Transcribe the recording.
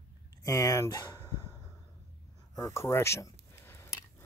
And, or correction.